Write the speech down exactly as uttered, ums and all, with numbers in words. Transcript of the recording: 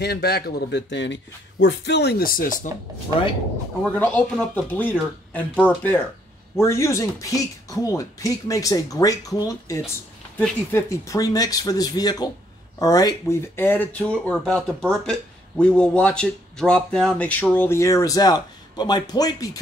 Pan back a little bit, Danny. We're filling the system, right? And we're gonna open up the bleeder and burp air. We're using Peak coolant. Peak makes a great coolant. It's fifty fifty premix for this vehicle. All right, we've added to it. We're about to burp it. We will watch it drop down, make sure all the air is out. But my point becomes,